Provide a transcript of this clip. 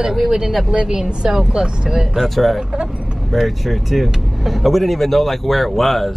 That we would end up living so close to it. That's right. Very true too. And we didn't even know like where it was.